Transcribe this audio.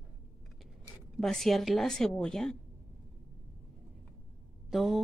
Vaciar la cebolla.